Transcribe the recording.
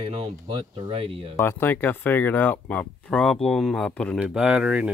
On but the radio. I think I figured out my problem. I put a new battery, new